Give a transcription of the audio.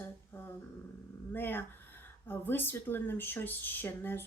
Не висвітленим, щось ще не.